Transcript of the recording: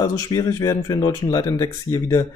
Also schwierig werden für den deutschen Leitindex hier wieder.